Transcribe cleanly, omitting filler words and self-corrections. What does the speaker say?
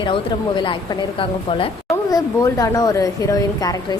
ரவுத்ரம் மூவியில் ஆக்ட் பண்ணியிருக்காங்க போல. ரொம்பவே போல்டான ஒரு ஹீரோயின்.